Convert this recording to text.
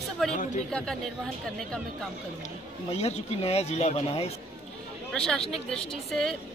सबसे बड़ी भूमिका का निर्वहन करने का मैं काम करूंगी। मैहर चूंकि नया जिला बना है, प्रशासनिक दृष्टि से।